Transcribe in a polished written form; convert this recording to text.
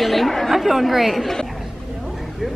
I'm feeling great.